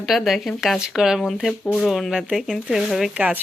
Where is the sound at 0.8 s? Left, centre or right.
Centre.